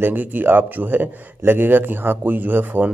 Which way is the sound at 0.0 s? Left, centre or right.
Right.